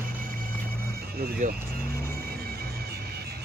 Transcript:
रुक जाओ।